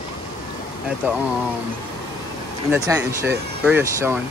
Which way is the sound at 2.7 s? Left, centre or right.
Centre.